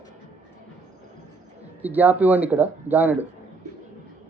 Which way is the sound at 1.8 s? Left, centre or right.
Centre.